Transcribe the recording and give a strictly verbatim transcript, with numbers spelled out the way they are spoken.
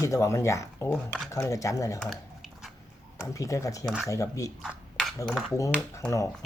คิดแต่ว่ามันยากโอ้เขานี่ก็จำได้แล้วครับ ตำพริกกับกระเทียมใส่กับบิ แล้วก็มาปรุงข้างนอก